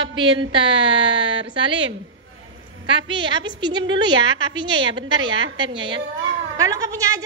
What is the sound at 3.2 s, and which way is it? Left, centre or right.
A woman's voice, centre.